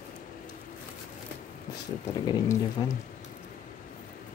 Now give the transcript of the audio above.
Gusto talaga ng Japan.